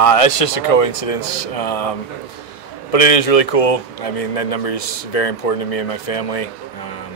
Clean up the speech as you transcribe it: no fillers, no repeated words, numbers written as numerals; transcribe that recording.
That's just a coincidence. But it is really cool. I mean, that number is very important to me and my family.